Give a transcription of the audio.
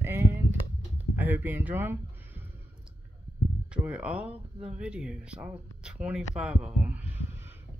And I hope you enjoy them. Enjoy all the videos, all 25 of them.